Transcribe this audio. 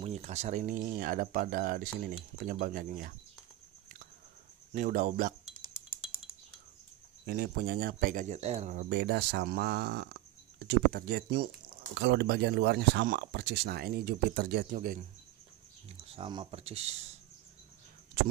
Bunyi kasar ini ada pada di sini nih penyebabnya, geng ya. Ini udah oblak. Ini punyanya Vega ZR, beda sama Jupiter Jet New. Kalau di bagian luarnya sama persis. Nah, ini Jupiter Jet New, geng, sama persis. Cuma